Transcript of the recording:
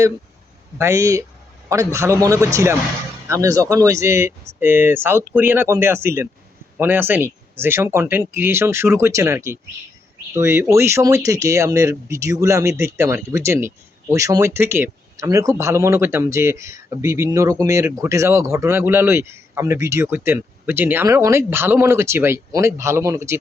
ভাই, অনেক ভালো মনে করছিলাম আপনি যখন ওই যে সাউথ কোরিয়া না কন্দে আসছিলেন, মনে আসেনি, যেসব কন্টেন্ট ক্রিয়েশন শুরু করছেন আর কি, তো ওই সময় থেকে আপনার ভিডিওগুলো আমি দেখতাম আর কি, বুঝছেন নি? ওই সময় থেকে আপনার খুব ভালো মনে করতাম যে বিভিন্ন রকমের ঘটে যাওয়া ঘটনাগুলা লই আপনি ভিডিও করতেন, বুঝছেন নি? আমরা অনেক ভালো মনে করছি ভাই, অনেক ভালো মনে করছি।